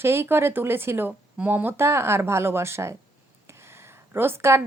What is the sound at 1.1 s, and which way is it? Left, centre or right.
A woman's voice, right.